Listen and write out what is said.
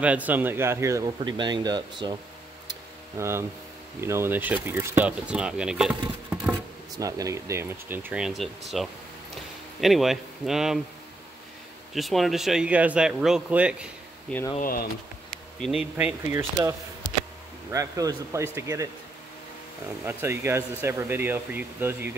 I've had some that got here that were pretty banged up, so you know, when they ship you your stuff, it's not gonna get damaged in transit. So anyway, just wanted to show you guys that real quick. You know, if you need paint for your stuff, Rapco is the place to get it. I tell you guys this every video for you, those of you